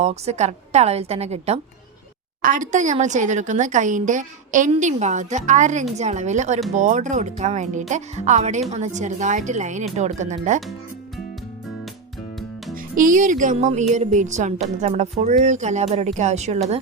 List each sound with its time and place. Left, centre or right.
0.0 s a woman's voice: right
12.7 s music: right
13.9 s a woman's voice: right